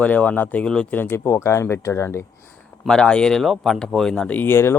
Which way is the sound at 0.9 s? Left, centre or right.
Left.